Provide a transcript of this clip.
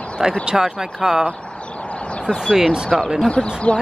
That I could charge my car for free in Scotland. My goodness, why